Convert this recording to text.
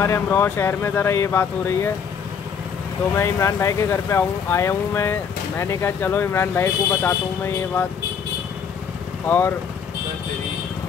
हमारे अमरोहा शहर में ज़रा ये बात हो रही है, तो मैं इमरान भाई के घर पे आया हूँ। मैंने कहा चलो इमरान भाई को बताता हूँ मैं ये बात। और।